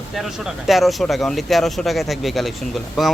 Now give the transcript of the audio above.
1300 টাকা। 1300 টাকা, অনলি 1300 টাকায় থাকবে এই কালেকশনগুলো। এবং